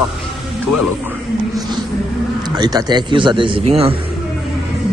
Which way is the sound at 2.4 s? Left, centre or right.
Centre.